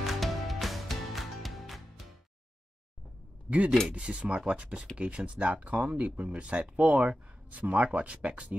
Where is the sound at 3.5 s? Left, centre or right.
Right.